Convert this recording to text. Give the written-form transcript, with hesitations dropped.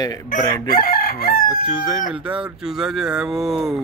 Branded. हाँ, चूज़ा ही मिलता है और चूज़ा जो है वो।